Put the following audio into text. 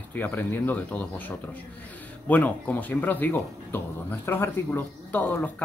Estoy aprendiendo de todos vosotros. Bueno, como siempre os digo, todos nuestros artículos, todos los